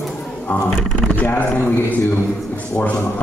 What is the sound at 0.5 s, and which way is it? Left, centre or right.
Speech, left.